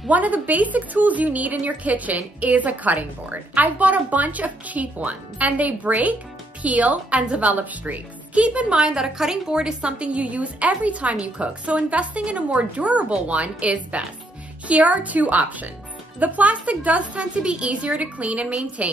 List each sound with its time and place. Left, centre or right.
0.1 s a woman's voice: right
8.7 s a woman's voice: centre